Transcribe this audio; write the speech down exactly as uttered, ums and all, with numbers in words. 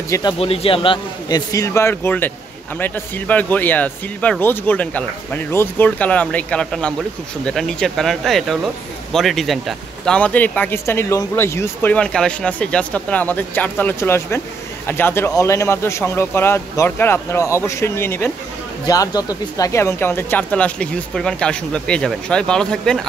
যেটা বলি যে আমরা সিলভার গোল্ডেন, আমরা এটা silver silver rose golden colour, মানে rose gold colour আমরা এই কালারটার নাম বলি। খুব সুন্দর। এটা নিচের প্যানেলটা, এটা হলো বডি ডিজাইনটা। তো আমাদের এই পাকিস্তানি লোনগুলো হিউজ পরিমাণ কালেকশন আছে। জাস্ট আপনারা আমাদের চারতলা চলে আসবেন। আর যাদের অনলাইনের মাধ্যমে সংগ্রহ করা দরকার আপনারা অবশ্যই নিয়ে নেবেন, যার যত পিস লাগে, এবং কি আমাদের চারতলা আসলে হিউজ পরিমাণ কালেকশনগুলো পেয়ে যাবেন। সবাই ভালো থাকবেন।